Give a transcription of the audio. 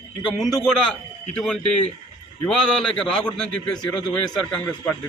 ఇంకా ముందు కూడా ఇటువంటి వివాదాలకి రాకూడదని చెప్పేసి ఈరోజు వైఎస్ఆర్ కాంగ్రెస్ పార్టీ.